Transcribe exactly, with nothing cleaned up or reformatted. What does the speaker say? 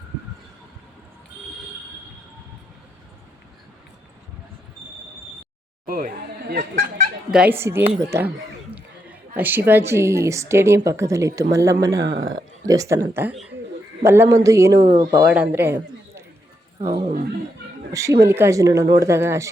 Guys, ಇದೇನು ಗೊತ್ತಾ? ಆ ಶಿವಾಜಿ ಸ್ಟೇಡಿಯಂ ಪಕ್ಕದಲ್ಲಿತ್ತು ಮಲ್ಲಮ್ಮನ ದೇವಸ್ಥಾನ ಅಂತ. ಮಲ್ಲಮ್ಮಂದು ಏನು ಪವಾಡ ಅಂದರೆ, ಶ್ರೀ ಮಲ್ಲಿಕಾರ್ಜುನನ ನೋಡಿದಾಗ.